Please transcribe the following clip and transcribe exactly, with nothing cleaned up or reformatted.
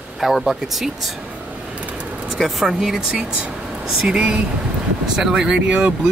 Power bucket seats. It's got front heated seats, C D, satellite radio, blue.